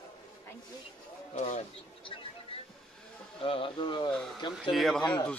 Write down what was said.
Thank you. ये अब हम।